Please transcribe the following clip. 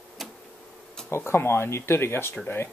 Oh, come on, you did it yesterday.